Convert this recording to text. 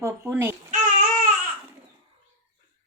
పప్పు, నెయ్యి.